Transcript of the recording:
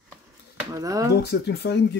Voilà. Donc c'est une farine qui